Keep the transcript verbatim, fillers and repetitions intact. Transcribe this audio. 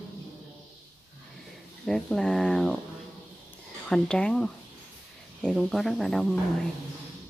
Rất là hoành tráng luôn. Thì cũng có rất là đông người.